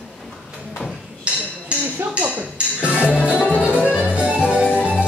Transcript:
Еще хлопать?